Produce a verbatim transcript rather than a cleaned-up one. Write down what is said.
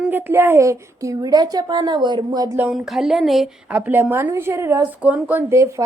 घेतले आहे की विड्याच्या पानावर मध लावून खाल्ल्याने आपल्या मानवी शरीरास कोणकोणते.